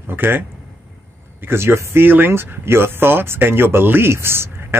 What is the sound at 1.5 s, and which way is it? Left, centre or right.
Speech, right.